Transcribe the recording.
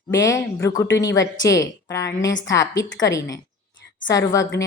બે ભ્રુકુટીની વચ્ચે પ્રાણને સ્થાપિત કરીને. સર્વજ્ઞ.